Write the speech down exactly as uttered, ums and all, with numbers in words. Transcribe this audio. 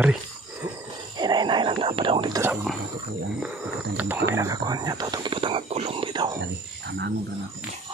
Hinay-hinay lang ta pa daw dito sa itong pinakakuhan niya to, itong ibutang kulong bitaw. Lagi, amangon ra nako.